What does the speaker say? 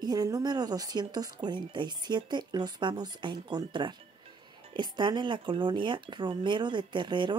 Y en el número 247 los vamos a encontrar. Están en la colonia Romero de Terrero,